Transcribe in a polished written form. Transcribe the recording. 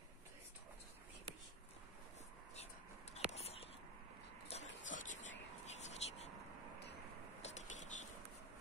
To jest to, co musi być. Nie, albo folia. Dobra, schodzimy. Schodzimy. Do te piersi.